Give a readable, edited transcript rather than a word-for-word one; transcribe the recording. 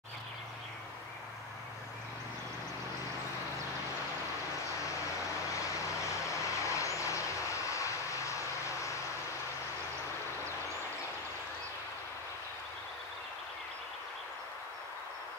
(no speech)